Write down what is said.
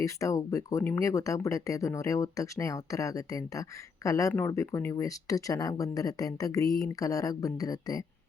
ಬೇಯಿಸ್ತಾ ಹೋಗಬೇಕು. ನಿಮಗೆ ಗೊತ್ತಾಗ್ಬಿಡುತ್ತೆ ಅದು ನೊರೆ ಹೋದ ತಕ್ಷಣ ಯಾವ ಥರ ಆಗುತ್ತೆ ಅಂತ. ಕಲರ್ ನೋಡಬೇಕು ನೀವು, ಎಷ್ಟು ಚೆನ್ನಾಗಿ ಬಂದಿರುತ್ತೆ ಅಂತ. ಗ್ರೀನ್ ಕಲರಾಗಿ ಬಂದಿರುತ್ತೆ.